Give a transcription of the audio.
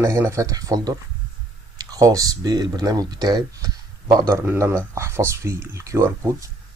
أنا هنا فاتح folder خاص بالبرنامج بتاعي، بقدر ان أنا احفظ فيه ال QR code.